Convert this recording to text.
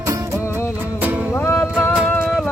লা লা লা।